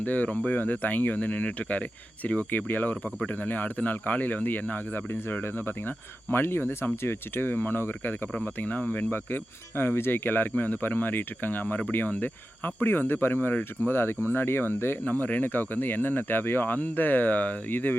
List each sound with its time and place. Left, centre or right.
0.0 s speech: left
8.6 s speech: left
13.9 s speech: left
15.2 s speech: left